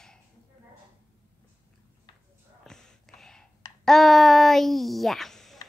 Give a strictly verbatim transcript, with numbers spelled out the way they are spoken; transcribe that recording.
Uh, yeah.